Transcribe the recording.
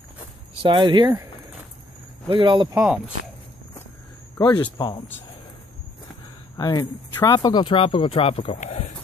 Side here, look at all the palms. Gorgeous palms. I mean, tropical, tropical, tropical.